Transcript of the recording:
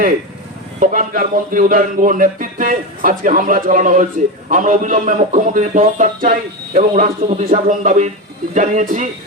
ওখানকার মন্ত্রী উদয়ন গুহর নেতৃত্বে আজকে হামলা চালানো হয়েছে। আমরা অবিলম্বে মুখ্যমন্ত্রীর পদত্যাগ চাই এবং রাষ্ট্রপতি শাসন দাবি জানিয়েছি।